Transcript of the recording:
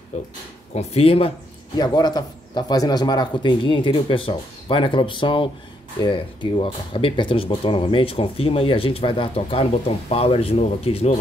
Confirma. E agora tá fazendo as maracutenguinhas, entendeu, pessoal? Vai naquela opção que eu acabei apertando os botões novamente, confirma, e a gente vai tocar no botão Power de novo aqui, de novo.